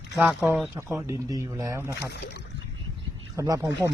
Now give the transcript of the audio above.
รากก็จะเกาะดินดีอยู่แล้วนะครับ สำหรับของผม